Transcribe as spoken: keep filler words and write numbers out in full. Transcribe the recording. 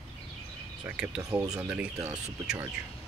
So I kept the hose underneath the supercharger.